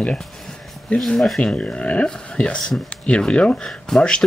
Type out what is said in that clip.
Here's my finger. Yes, here we go. March.